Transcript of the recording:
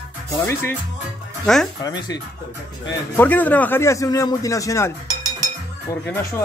Para mí sí. ¿Eh? Para mí sí. ¿Por qué no trabajarías en una multinacional? Porque no ayuda.